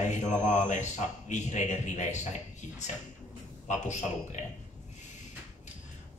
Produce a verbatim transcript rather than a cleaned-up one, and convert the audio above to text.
Ehdolla vaaleissa vihreiden riveissä itse. Lapussa lukee.